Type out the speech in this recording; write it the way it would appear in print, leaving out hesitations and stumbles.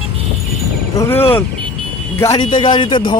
রবিউল, গাড়িতে গাড়িতে।